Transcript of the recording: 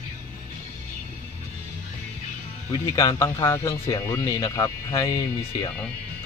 วิธีการตั้งค่าเครื่องเสียงรุ่นนี้นะครับ ให้มีเสียง